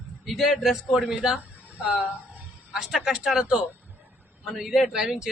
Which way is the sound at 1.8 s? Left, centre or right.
Right.